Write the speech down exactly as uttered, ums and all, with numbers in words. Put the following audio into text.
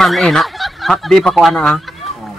Eh na. Half day pa ko ana ah. Oh.